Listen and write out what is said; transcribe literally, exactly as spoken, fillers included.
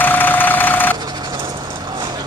(no speech)